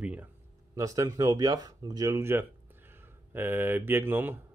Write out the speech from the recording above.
Następny objaw, gdzie ludzie biegną.